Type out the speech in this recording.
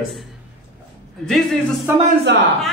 This is Samantha.